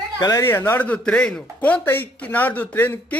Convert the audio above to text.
Galerinha, na hora do treino, conta aí que na hora do treino, quem